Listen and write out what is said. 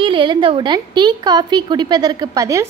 எழுந்தவுடன் tea coffee குடிப்பதற்கு பதில்.